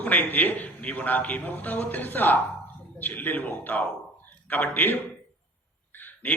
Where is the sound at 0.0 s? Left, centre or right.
Left.